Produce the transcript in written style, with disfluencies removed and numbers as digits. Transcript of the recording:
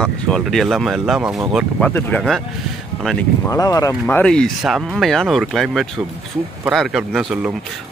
So already எல்லாம் அவங்க ஒர்க்கை பார்த்துட்ருக்காங்க. ஆனால் இன்றைக்கி மழை வர மாதிரி செம்மையான ஒரு கிளைமேட். ஸோ சூப்பராக இருக்குது அப்படின்னு தான் சொல்லும்.